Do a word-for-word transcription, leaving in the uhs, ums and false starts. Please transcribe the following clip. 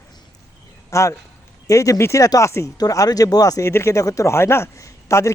আর এই যে মিথিলা তো আছেই, তোর আরও যে বউ আছে এদেরকে দেখো তোর হয় না, তাদের।